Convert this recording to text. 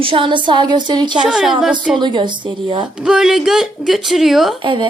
Şu anda sağ gösterirken şu anda Şöyle bak, solu gösteriyor. Böyle götürüyor. Evet.